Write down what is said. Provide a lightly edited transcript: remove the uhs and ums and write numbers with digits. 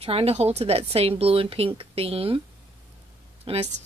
Trying to hold to that same blue and pink theme. And I